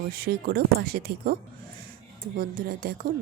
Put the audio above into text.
অবশ্যই করো, পাশে থেকো। তো বন্ধুরা দেখো।